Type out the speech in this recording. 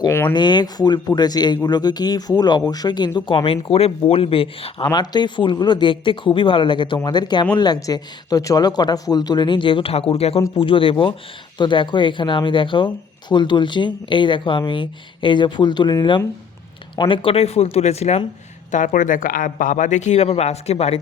অনেক ফুল ফুটেছে। এইগুলোকে কি ফুল অবশ্যই কিন্তু কমেন্ট করে বলবে। আমার তো এই ফুলগুলো দেখতে খুবই ভালো লাগে, তোমাদের কেমন লাগছে? তো চলো কটা ফুল তুলে নিই, যেহেতু ঠাকুরকে এখন পুজো দেবো। তো দেখো এখানে আমি দেখো ফুল তুলছি, এই দেখো আমি এই যে ফুল তুলে নিলাম, অনেক কটাই ফুল তুলেছিলাম। তারপরে দেখো আর বাবা দেখি আবার আজকে বাড়ি।